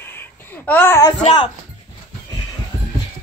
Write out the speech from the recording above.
Stop.